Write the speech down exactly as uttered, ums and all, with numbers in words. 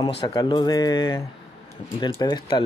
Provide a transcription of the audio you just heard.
Vamos a sacarlo de, del pedestal.